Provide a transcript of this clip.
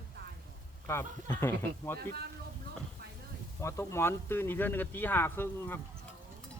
ครับ หัวติด หัวตกหมอนตื่นอีกเทื่อนึงก็ตี 5 ครึ่งครับ